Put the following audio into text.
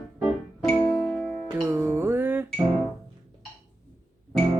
둘.